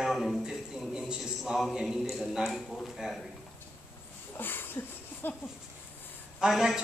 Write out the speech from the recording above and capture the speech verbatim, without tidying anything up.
And fifteen inches long and needed a nine volt battery. I like to